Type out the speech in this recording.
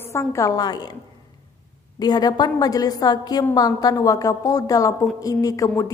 Tersangka lain. Di hadapan majelis hakim, mantan Wakapolda Lampung ini kemudian